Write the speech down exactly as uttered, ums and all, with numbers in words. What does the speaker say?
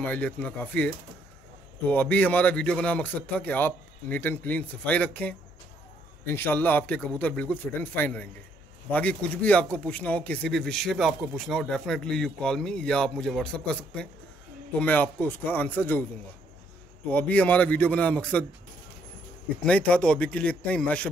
हमारे लिए इतना काफ़ी है। तो अभी हमारा वीडियो बनाना मकसद था कि आप neat and clean सफाई रखें, इंशाल्लाह आपके कबूतर बिल्कुल fit and fine रहेंगे। बाकी कुछ भी आपको पूछना हो, किसी भी विषय पे आपको पूछना हो, definitely you call मी या आप मुझे व्हाट्सअप कर सकते हैं, तो मैं आपको उसका आंसर ज़रूर दूंगा। तो अभी हमारा वीडियो बनाना मकसद इतना ही था, तो अभी के लिए इतना ही। मैं।